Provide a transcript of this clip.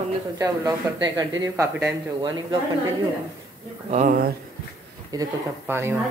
हमने सोचा व्लॉग करते हैं कंटिन्यू, काफ़ी टाइम से हुआ नहीं व्लॉग कंटिन्यू। और ये देखो सब पानी।